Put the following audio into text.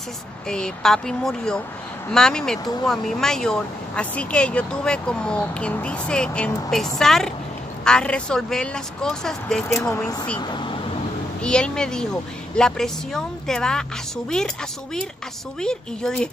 Papi murió, mami me tuvo a mí mayor, así que yo tuve, como quien dice, empezar a resolver las cosas desde jovencita. Y él me dijo: "La presión te va a subir, a subir, a subir". Y yo dije,